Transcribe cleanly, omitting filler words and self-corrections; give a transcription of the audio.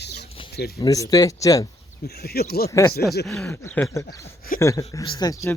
Kerkükler. Müstehcen. Yok lan müstehcen. Müstehcen.